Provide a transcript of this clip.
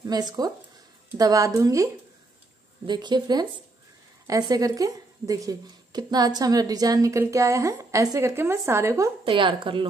मैं इसको दबा दूंगी। देखिए फ्रेंड्स, ऐसे करके देखिए कितना अच्छा मेरा डिजाइन निकल के आया है। ऐसे करके मैं सारे को तैयार कर लूँ।